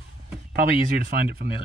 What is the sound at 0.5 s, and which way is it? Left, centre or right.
Speech, right.